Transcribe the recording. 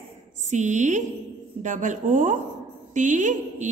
C O O T.